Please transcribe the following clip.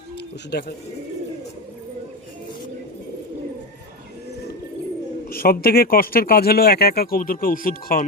ওষুধ দেখা। সব থেকে কষ্টের কাজ হলো একা একা কবুতরকে ওষুধ খাওয়ানো।